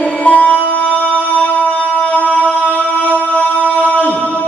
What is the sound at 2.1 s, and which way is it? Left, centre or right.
Music, left.